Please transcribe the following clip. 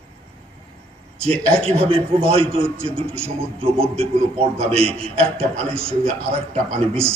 যে একইভাবে প্রবাহিত হচ্ছে দুটি সমুদ্র, মধ্যে কোনো পর্দা নেই, একটা পানির সঙ্গে আর একটা পানি।